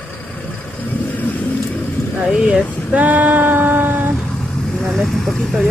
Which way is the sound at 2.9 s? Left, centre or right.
Right.